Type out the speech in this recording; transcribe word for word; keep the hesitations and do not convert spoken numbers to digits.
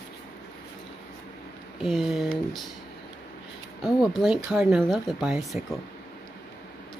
And, oh, a blank card, and I love the bicycle.